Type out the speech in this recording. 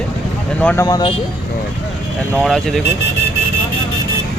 নর না মাদা আছে? নর আছে দেখুন।